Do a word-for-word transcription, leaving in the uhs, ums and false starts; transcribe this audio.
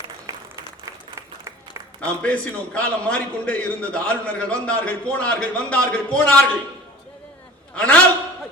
நாம் பேசினோம், காலம் மாறிக்கொண்டே இருந்தது. ஆளுநர்கள் வந்தார்கள், போனார்கள், வந்தார்கள், போனார்கள். ஆனால்